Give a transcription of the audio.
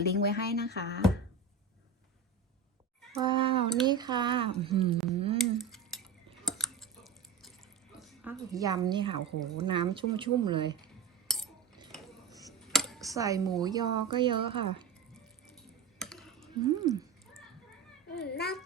ลิงก์ไว้ให้นะคะ ว้าว นี่ค่ะอื้อหือ อ้าวยำนี่ค่ะ โอ้โห น้ำชุ่มๆเลย ใส่หมูยอก็เยอะค่ะ อืม น่า